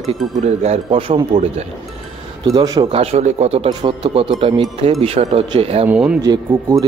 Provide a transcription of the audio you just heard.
কুকুরের গায়ের পশম পড়ে যায়। তো দর্শক, আসলে কতটা সত্য কতটা মিথ্যে, বিষয়টা হচ্ছে এমন যে কুকুরের